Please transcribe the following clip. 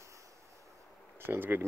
Sounds good to